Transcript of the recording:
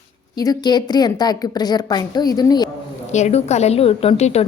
ಇದು K3 ಅಂತ acupressure point. ಇದನ್ನು ಎರಡೂ ಕಾಲಲ್ಲೂ 20 20.